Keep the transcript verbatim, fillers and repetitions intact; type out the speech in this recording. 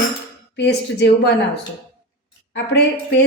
Paste જેવું બનાવશું. આપણે પેસ્ટ.